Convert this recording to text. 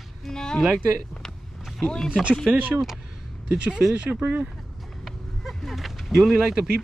No. You liked it? Did you finish your burger? You only like the people?